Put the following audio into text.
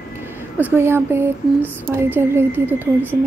उसको यहाँ पे सफाई चल रही थी तो थोड़ी सी।